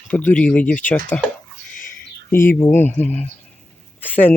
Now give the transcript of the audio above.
Подуріли дівчата. Їй богу. Все.